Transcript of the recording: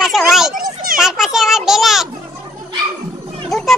পাশে হোয়াইট, তার পাশে আবার ব্ল্যাক, দুটো।